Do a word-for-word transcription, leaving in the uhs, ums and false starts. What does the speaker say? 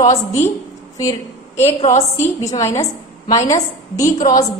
Cross B, फिर ए cross सी, बीच में minus, minus D cross.